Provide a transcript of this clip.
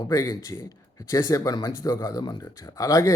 ఉపయోగించి చేసే పని మంచిదో కాదో మనం చర్చించాలి. అలాగే.